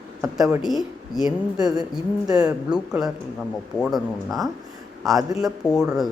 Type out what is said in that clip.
மற்றபடி இந்த ப்ளூ கலரில் நம்ம போடணுன்னா அதில் போடுறது.